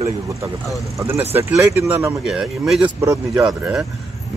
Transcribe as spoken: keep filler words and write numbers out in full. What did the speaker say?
ಗೊತ್ತಾಗುತ್ತೆ. ಅದನ್ನ ಸ್ಯಾಟಲೈಟ್ ಇಂದ ನಮಗೆ ಇಮೇಜಸ್ ಬರೋದು ನಿಜ ಆದ್ರೆ.